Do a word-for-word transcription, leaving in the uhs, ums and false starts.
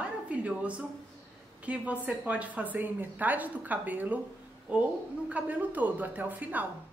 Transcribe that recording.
Maravilhoso que você pode fazer em metade do cabelo ou no cabelo todo, até o final.